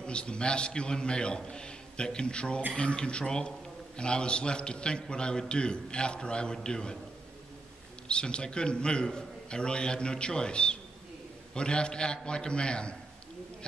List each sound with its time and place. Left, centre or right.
0.0 s a man's voice: centre
8.1 s a man's voice: centre